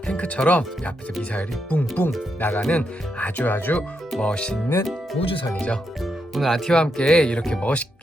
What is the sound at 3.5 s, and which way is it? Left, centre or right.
Speech, left.